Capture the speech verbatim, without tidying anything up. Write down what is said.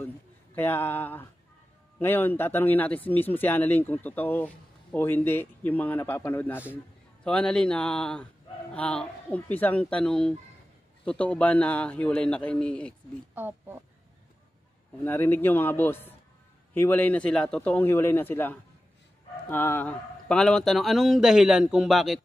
Kaya ngayon tatanungin natin mismo si Annalyn kung totoo o hindi yung mga napapanood natin. So Annalyn, ah, ah, umpisang tanong, totoo ba na hiwalay na kayo ni X B? Opo. O, narinig nyo mga boss, hiwalay na sila, totoong hiwalay na sila. Ah, pangalawang tanong, anong dahilan kung bakit